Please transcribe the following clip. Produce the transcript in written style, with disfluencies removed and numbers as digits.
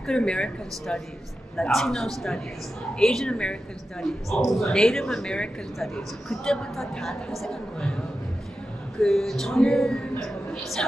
American Studies, Latino Studies, Asian American Studies, Native American Studies 그때부터 다 탄생한 거예요. 저는.